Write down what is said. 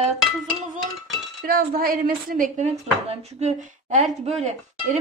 Tuzumuzun biraz daha erimesini beklemek zorundayım. Çünkü eğer ki böyle